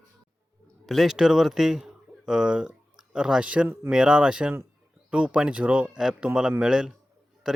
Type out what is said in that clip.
Play स्टोअरवरती ration मेरा ration 2.0 app तुम्हाला मिळेल. तर.